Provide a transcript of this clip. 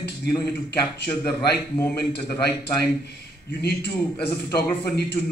You know, you have to capture the right moment at the right time. You need to, as a photographer, need to